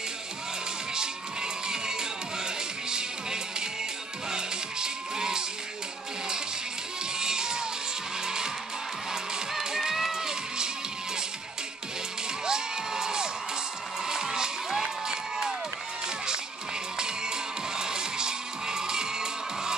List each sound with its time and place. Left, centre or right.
0.9 s crowd: centre
4.3 s music: centre
7.2 s crowd: centre
9.1 s music: centre
12.4 s crowd: centre
17.0 s music: centre